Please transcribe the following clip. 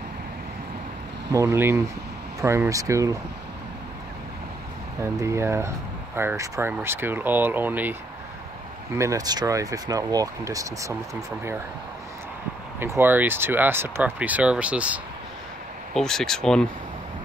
Monaleen Primary School and the Irish Primary School, all only minutes drive, if not walking distance, some of them from here. Inquiries to Asset Property Services, 061.